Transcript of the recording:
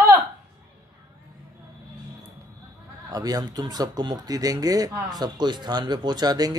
अभी हम तुम सबको मुक्ति देंगे, सबको स्थान पे पहुंचा देंगे।